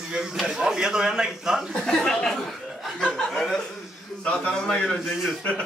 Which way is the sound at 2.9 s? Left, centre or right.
Centre.